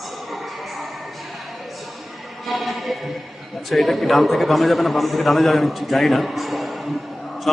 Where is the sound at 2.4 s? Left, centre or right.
Centre.